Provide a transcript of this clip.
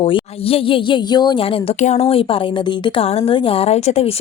അയ്യയ്യോ, ഞാൻ എന്തൊക്കെയാണോ ഈ പറയുന്നത്. ഇത് കാണുന്നത് ഞായറാഴ്ചത്തെ.